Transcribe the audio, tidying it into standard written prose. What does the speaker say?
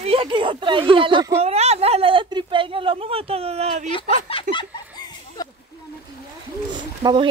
Que yo traía la pobre Ana, la destripé en el lomo matando a la avispa. Vamos a